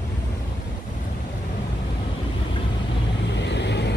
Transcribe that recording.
(no speech)